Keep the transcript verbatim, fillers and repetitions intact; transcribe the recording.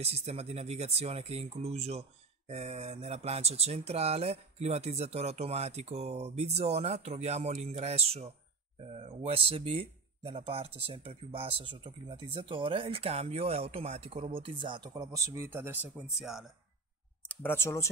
Sistema di navigazione che è incluso eh, nella plancia centrale, climatizzatore automatico bizona, troviamo l'ingresso eh, U S B nella parte sempre più bassa sotto climatizzatore e il cambio è automatico robotizzato con la possibilità del sequenziale. Bracciolo